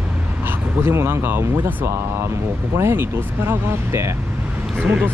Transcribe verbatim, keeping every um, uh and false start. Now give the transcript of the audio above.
あ、ここでもなんか思い出すわ。あのもうここら辺にドスパラがあって、そのドス